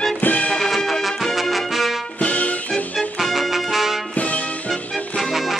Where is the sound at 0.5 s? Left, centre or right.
Centre.